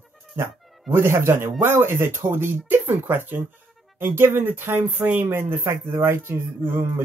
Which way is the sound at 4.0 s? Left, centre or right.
Right.